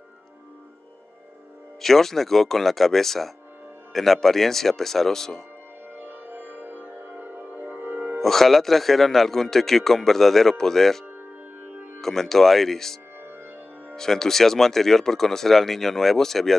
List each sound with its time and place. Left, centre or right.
1.8 s a man's voice: centre
5.9 s music: right
8.2 s a man's voice: centre
11.6 s music: right
12.0 s a man's voice: centre